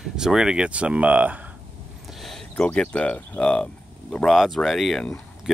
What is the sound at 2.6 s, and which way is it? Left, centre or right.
Speech, centre.